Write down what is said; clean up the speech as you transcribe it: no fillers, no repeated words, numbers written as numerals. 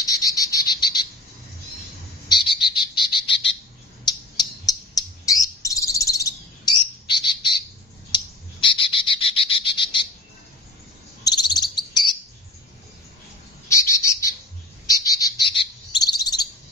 (no speech)